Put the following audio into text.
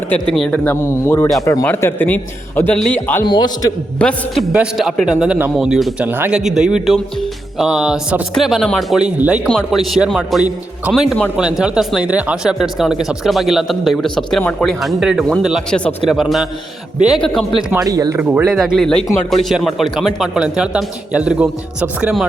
ಇರ್ತೀನಿ. 2ರಿಂದ 3 video upload ಮಾಡ್ತಾ ಇರ್ತೀನಿ. ಅದರಲ್ಲಿ almost best best update ಅಂತಂದರೆ ನಮ್ಮ ಒಂದು ಯೂಟ್ಯೂಬ್ ಚಾನಲ್. ಹಾಗಾಗಿ ದಯವಿಟ್ಟು ಸಬ್ಸ್ಕ್ರೈಬನ್ನು ಮಾಡ್ಕೊಳ್ಳಿ, ಲೈಕ್ ಮಾಡ್ಕೊಳ್ಳಿ, ಶೇರ್ ಮಾಡ್ಕೊಳ್ಳಿ, ಕಮೆಂಟ್ ಮಾಡ್ಕೊಳ್ಳಿ ಅಂತ ಹೇಳ್ತಾ ಸ್ನೇಹಿತರೆ, ಆಶಾ ಅಪ್ಡೇಟ್ಸ್ ಕನ್ನಡಕ್ಕೆ ಸಬ್ಸ್ಕ್ರೈಬ್ ಆಗಿಲ್ಲ ಅಂತಂದ್ರೆ ದಯವಿಟ್ಟು ಸಬ್ಸ್ಕ್ರೈಬ್ ಮಾಡ್ಕೊಳ್ಳಿ. 1 ಲಕ್ಷ ಸಬ್ಸ್ಕ್ರೈಬರ್ನ ಬೇಗ ಕಂಪ್ಲೀಟ್ ಮಾಡಿ. ಎಲ್ರಿಗೂ ಒಳ್ಳೇದಾಗಲಿ. ಲೈಕ್ ಮಾಡ್ಕೊಳ್ಳಿ, ಶೇರ್ ಮಾಡ್ಕೊಳ್ಳಿ, ಕಮೆಂಟ್ ಮಾಡ್ಕೊಳ್ಳಿ ಅಂತ ಹೇಳ್ತಾ ಎಲ್ರಿಗೂ ಸಬ್ಸ್ಕ್ರೈಬ್.